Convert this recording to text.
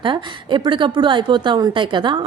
ఎప్పటికప్పుడు అయిపోతూ ఉంటాయి కదా.